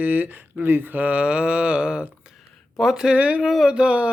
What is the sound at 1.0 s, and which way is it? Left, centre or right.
Mantra, right.